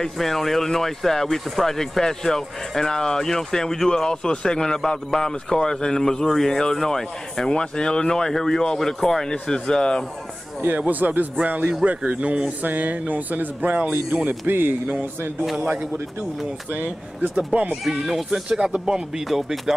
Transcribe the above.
Man on the Illinois side, we at the Project Pat Show, and you know what I'm saying, we do also a segment about the bombers cars in Missouri and Illinois. And once in Illinois, here we are with a car, and this is Yeah, what's up? This Brownlee Record, you know what I'm saying? You know what I'm saying? This Brownlee doing it big, you know what I'm saying? Doing it like it what it do, you know what I'm saying? This the Bumblebee, you know what I'm saying? Check out the Bumblebee though, big dog.